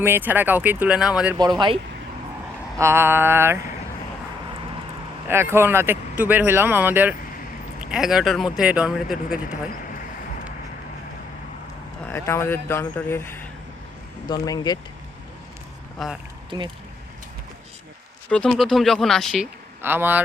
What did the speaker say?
মেয়ে ছাড়া কাউকেই তুলে না আমাদের বড় ভাই। আর এখন রাতে একটু বের হইলাম, আমাদের 11টার মধ্যে ডরমেটরিতে ঢুকে যেতে হয়। এটা আমাদের ডরমেটরির দনম্যাং গেট। আর তুমি প্রথম প্রথম যখন আসি আমার।